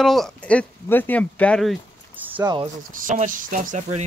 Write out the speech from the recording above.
Little lithium battery cell. So much stuff separating.